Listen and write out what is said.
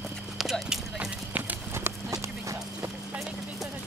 Good. Keep your leg underneath you. Lift your big toe. Try to make your big toe touch.